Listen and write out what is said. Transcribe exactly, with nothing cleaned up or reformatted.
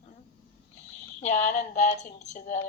ഞാനെന്താ ചിന്തിച്ചത്?